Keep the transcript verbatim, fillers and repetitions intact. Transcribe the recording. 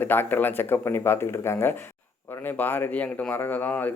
டாக்டர்லாம் செக்கப் பண்ணி பார்த்துக்கிட்டு இருக்காங்க. உடனே பாரதி அங்கிட்டு மரகதம். அதுக்கு.